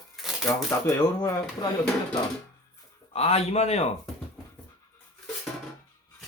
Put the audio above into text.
야, 나도 에어프라이어 생겼다. 아, 이만해요.